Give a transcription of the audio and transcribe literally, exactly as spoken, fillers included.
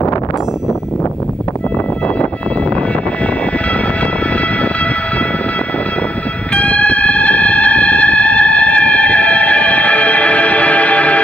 (no speech)